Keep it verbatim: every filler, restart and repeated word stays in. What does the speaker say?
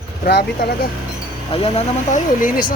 Grabe talaga. Ayan na naman tayo, linis na.